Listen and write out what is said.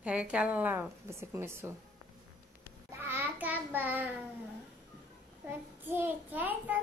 Pega aquela lá, ó, que você começou. Tá acabando.